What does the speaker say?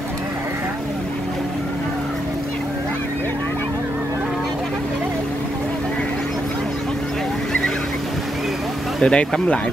Từ đây tắm lại.